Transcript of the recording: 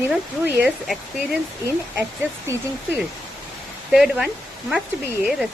Minimum 2 years experience in HS teaching field. Third one, must be a